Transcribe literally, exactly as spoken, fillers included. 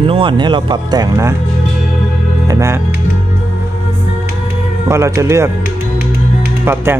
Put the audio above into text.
นวลให้เราปรับแต่งนะ เห็นไหม ว่าเราจะเลือก ปรับแต่ง